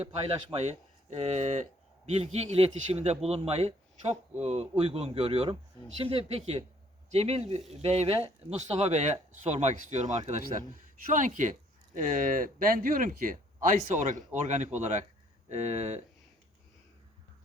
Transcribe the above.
Paylaşmayı, bilgi iletişiminde bulunmayı çok uygun görüyorum. Şimdi peki Cemil Bey ve Mustafa Bey'e sormak istiyorum arkadaşlar. Şu anki ben diyorum ki Aysa Organik olarak.